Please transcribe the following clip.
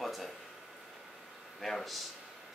或者 virus。